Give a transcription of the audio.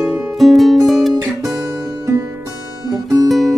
(no speech)